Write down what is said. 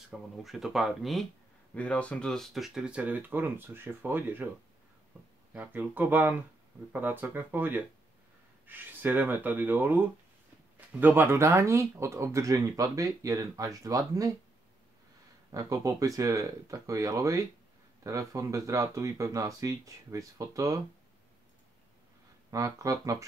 Ono už je to pár dní. Vyhrál jsem to za 149 korun, což je v pohodě, že jo? Nějaký lukoban, vypadá celkem v pohodě. Sjedeme tady dolů. Doba dodání od obdržení platby 1 až 2 dny. Jako popis je takový jalový. Telefon bezdrátový, pevná síť, viz foto. Náklad na